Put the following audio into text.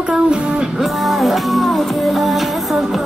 그 아래서.